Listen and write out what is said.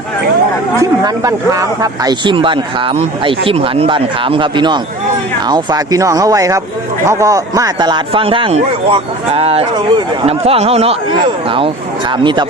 คิมหันบ้านขามครับ ไอ้คิมบ้านขามไอ้คิมหันบ้านขามครับพี่น้อง เอาฝากพี่น้องเขาไว้ครับเขาก็มาตลาดฟังทั้ง น้ำพองเขาเนาะเอาขามมีแต